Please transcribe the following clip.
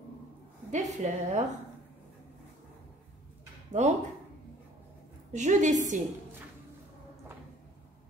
Des fleurs. Donc, je dessine.